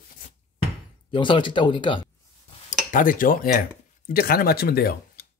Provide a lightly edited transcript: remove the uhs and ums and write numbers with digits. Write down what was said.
영상을 찍다 보니까 다 됐죠. 예. 이제 간을 맞추면 돼요.